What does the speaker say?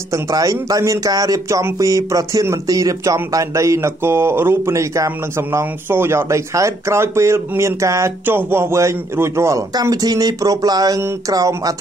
ស្ទឹងត្រែង ដែលមានការរៀបចំពីប្រធានមន្ទីររៀបចំដែនដីនគររូបនីយកម្មនិងសំណង់សូយោដីខេត្ត ក្រោយពេលមានការចុះវាស់វែងរួចរាល់។ កម្មវិធីនេះប្រារព្ធឡើងក្រោមអ